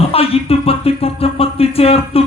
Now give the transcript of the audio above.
8 10 കറ്റമത്ത് ചേർത്തു.